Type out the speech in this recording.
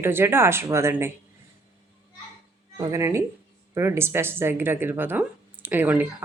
To Z Aashirvaad అండి. ఓకేనండి, ఇప్పుడు డిస్పాచ్ దగ్గరకి వెళ్ళిపోదాం. ఇదిగోండి.